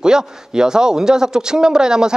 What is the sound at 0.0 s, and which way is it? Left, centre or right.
A man's voice, right.